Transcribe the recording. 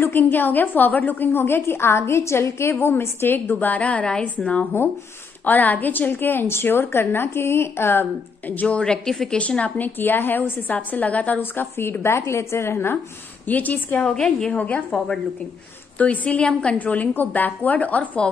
Looking क्या हो गया? फॉरवर्ड लुकिंग हो गया कि आगे चल के वो मिस्टेक दोबारा अराइज ना हो और आगे चल के इंश्योर करना कि जो रेक्टिफिकेशन आपने किया है उस हिसाब से लगातार उसका फीडबैक लेते रहना। ये चीज क्या हो गया? ये हो गया फॉरवर्ड लुकिंग। तो इसीलिए हम कंट्रोलिंग को बैकवर्ड और